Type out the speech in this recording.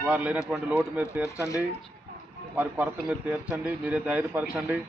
వారు లేనటువంటి లోటు మీరు తీర్చండి, వారి కొరత మీరు తీర్చండి, మీరే ధైర్యపరచండి.